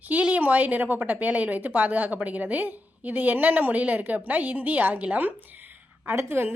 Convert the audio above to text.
Helium வாயு நிரப்பப்பட்ட பேழையில் வைத்து பாதுகாக்கப்படுகிறது. இது என்னென்ன மொழியில் இருக்குது அப்படின்னா இந்தி, ஆங்கிலம். அடுத்து வந்து.